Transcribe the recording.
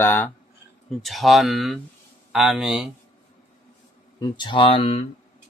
ঝন আমি, ঝন।